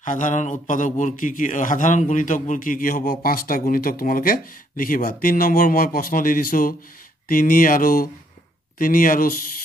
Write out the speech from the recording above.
সাধাৰণ উৎপাদকবোৰ কি কি, সাধাৰণ গুণিতকবোৰ কি কি হ'ব, পাঁচটা গুণিতক তোমালোকে লিখিবা। 3 নম্বৰ মই প্ৰশ্ন দি দিছোঁ, 3 আৰু 3 আৰু।